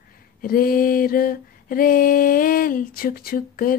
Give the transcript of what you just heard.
रे र रेल छुक छुक।